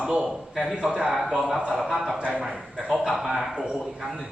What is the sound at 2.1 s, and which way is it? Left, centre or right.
Speech, right.